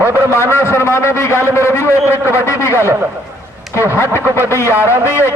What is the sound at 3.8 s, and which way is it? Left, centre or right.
Speech, left.